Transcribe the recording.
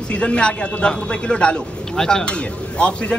Season में आ गया तो 10 रुपए किलो डालो, वो काम नहीं है। Off season.